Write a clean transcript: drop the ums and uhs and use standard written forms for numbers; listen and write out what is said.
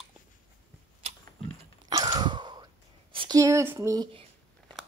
Excuse me.